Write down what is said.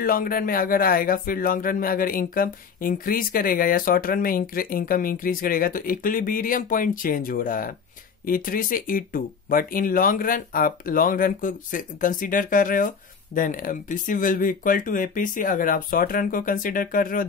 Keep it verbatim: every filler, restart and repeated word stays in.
Long run में अगर आएगा, फिर लॉन्ग रन में अगर इनकम इंक्रीज करेगा या शॉर्ट रन में इनकम इंक्रीज करेगा तो equilibrium point change हो रहा है ई थ्री से E two, but in long run आप लॉन्ग रन को कंसीडर कर रहे हो then M P C will be equal to A P C. अगर आप शॉर्ट रन को कंसीडर कर रहे हो।